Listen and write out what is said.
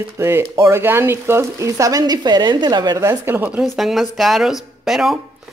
Orgánicos y saben diferente. La verdad es que los otros están más caros, pero